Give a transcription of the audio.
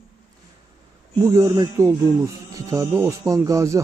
Bu görmekte olduğumuz kitabe Osman Gazi.